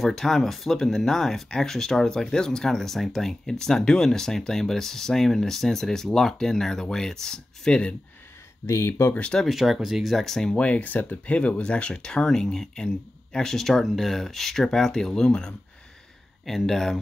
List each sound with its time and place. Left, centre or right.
0.0 s speech: centre
8.6 s speech: left
9.5 s speech: centre
10.5 s speech: left; by 17.0 s centre